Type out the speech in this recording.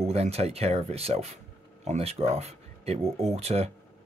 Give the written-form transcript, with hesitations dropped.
Will then take care of itself on this graph. It will alter.